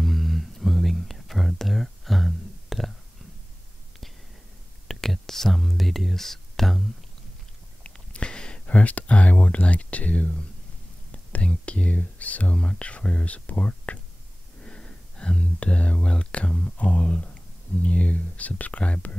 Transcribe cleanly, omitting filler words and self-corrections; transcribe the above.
Moving further and to get some videos done. First, I would like to thank you so much for your support and welcome all new subscribers.